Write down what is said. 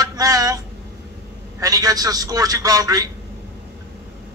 Move, and he gets a scorching boundary.